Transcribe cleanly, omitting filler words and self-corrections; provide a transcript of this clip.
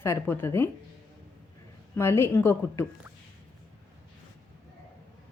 సరిపోతుంది. మళ్ళీ ఇంకో కుట్టు.